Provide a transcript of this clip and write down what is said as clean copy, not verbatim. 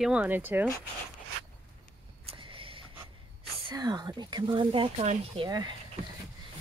You wanted to. So let me come on back on here.